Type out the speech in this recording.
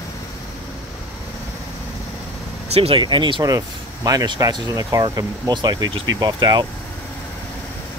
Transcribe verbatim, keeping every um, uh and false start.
Seems like any sort of minor scratches on the car can most likely just be buffed out.